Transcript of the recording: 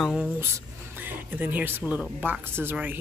And then here's some little boxes right here.